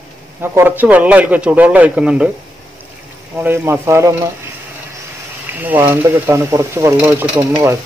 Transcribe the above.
ഞാൻ കുറച്ച് വെള്ളം അതിലേക്ക് ചൂടുവെള്ളം ഒഴിക്കുന്നുണ്ട്. നമ്മൾ ഈ മസാല ഒന്ന് വഴണ്ട് കിട്ടാൻ കുറച്ച് വെള്ളം ഒഴിച്ചിട്ടൊന്ന്.